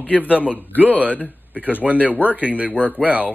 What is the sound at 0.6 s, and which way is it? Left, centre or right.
Speech, left.